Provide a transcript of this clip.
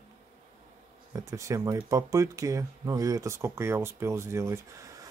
Это все мои попытки. Ну и это сколько я успел сделать.